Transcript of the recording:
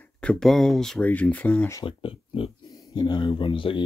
Cabal's Raging Flash, like the you know, runners that you